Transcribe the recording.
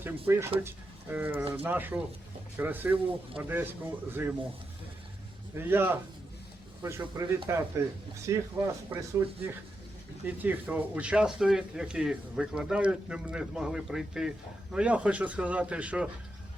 Пишуть нашу красиву одеську зиму. Я хочу привітати всіх вас, присутніх, і ті, хто участвує, які викладають, не змогли прийти. Ну, я хочу сказати, що